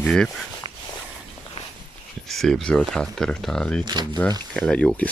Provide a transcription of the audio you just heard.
Gép. Egy szép zöld hátteret állítok be. Kell egy jó kis.